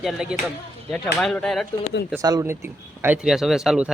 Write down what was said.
અત્યારે લગી તો હેઠે વાહેલું ટાયર અટતું નતું ને તે ચાલુ નથી. આઈ હવે ચાલુ થાય.